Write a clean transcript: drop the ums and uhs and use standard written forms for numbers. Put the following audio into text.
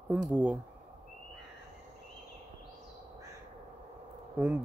Un búho. Un.